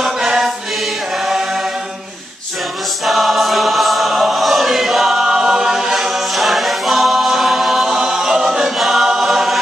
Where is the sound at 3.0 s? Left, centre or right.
Centre.